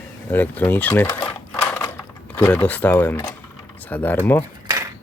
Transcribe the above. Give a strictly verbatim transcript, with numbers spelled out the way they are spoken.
Elektronicznych, które dostałem za darmo.